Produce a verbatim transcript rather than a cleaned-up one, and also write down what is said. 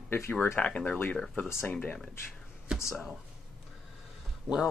if you were attacking their leader for the same damage. So, well,